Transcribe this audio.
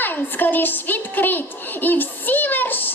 Скоріш відкрить і всі вершини.